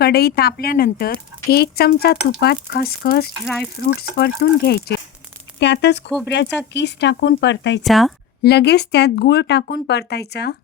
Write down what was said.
कढई तापल्यानंतर 1 चमचा तुपात खसखस, ड्रायफ्रूट्स परतून घ्यायचे. त्यातच खोबऱ्याचा किस टाकून परतायचा. लगेच त्यात गूळ टाकून परतायचा.